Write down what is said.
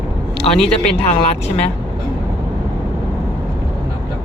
อ๋อนี่จะเป็นทางลัดใช่ไหม นับจาก